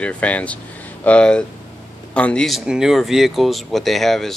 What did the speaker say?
Fans. On these newer vehicles, what they have is